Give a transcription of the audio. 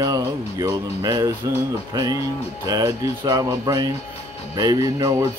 You're the medicine, the pain, the tattoo inside my brain. And baby, you know it's